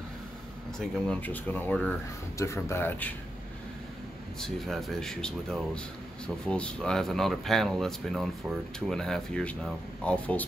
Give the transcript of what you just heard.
I think I'm just gonna order a different batch and see if I have issues with those. So I have another panel that's been on for 2.5 years now, all full.